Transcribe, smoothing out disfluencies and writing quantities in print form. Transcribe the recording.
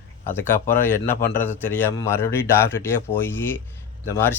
அதுக்கப்புறம் என்ன பண்ணுறது தெரியாமல் மறுபடியும் டாக்டர்கிட்டயே போய் இந்த மாதிரி.